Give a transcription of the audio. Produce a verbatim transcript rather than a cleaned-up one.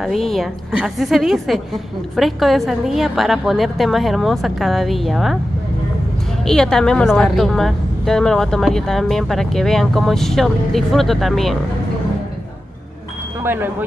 Sandía, así se dice, fresco de sandía para ponerte más hermosa cada día, ¿va? Y yo también me lo voy a tomar, yo me lo voy a tomar yo también para que vean cómo yo disfruto también. Bueno, voy.